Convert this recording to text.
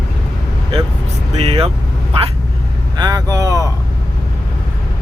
FD ครับ ไป นะก็